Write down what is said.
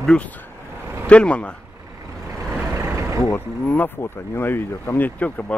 Бюст Тельмана. Вот, на фото, не на видео. Ко мне тетка